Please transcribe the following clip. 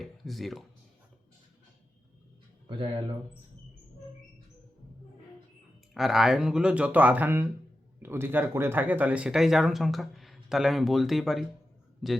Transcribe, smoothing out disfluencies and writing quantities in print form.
0। বোঝা গেল? আর আয়নগুলো যত আধান অধিকার করে থাকে, তাহলে সেটাই জারণ সংখ্যা। তাহলে আমি বলতেই পারি যে